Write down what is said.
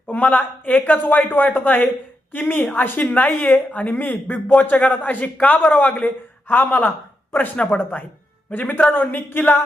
पण मला एकच वाईट वाटत आहे की मी अशी नाहीये आणि मी बिग बॉसच्या घरात अशी का बरं वागले, हा मला प्रश्न पडत आहे. म्हणजे मित्रांनो, निक्कीला.